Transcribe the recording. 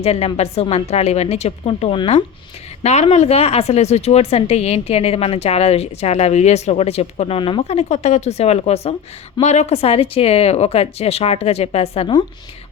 Angel numbers, మంత్రాలు ఇవన్నీ చెప్పుకుంటూ ఉన్నాం. నార్మల్గా అసలు స్విచ్ వర్డ్స్ అంటే ఏంటి అనేది మనం చాలా చాలా వీడియోస్లో కూడా చెప్పుకుని ఉన్నాము. కానీ కొత్తగా చూసే వాళ్ళ కోసం మరొకసారి ఒక షార్ట్గా చెప్పేస్తాను.